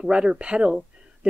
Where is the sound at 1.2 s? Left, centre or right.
Right.